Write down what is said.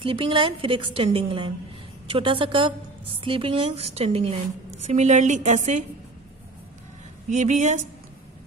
Sleeping line, फिर एक standing line, छोटा सा curve, sleeping line, standing line. Similarly ऐसे ये भी है।